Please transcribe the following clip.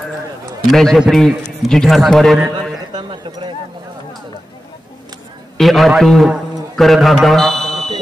Match referee Jujhar Soren, AR2 Karan Hasda.